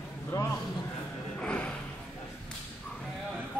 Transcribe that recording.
Bra.